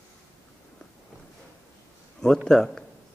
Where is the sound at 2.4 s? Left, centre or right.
Centre.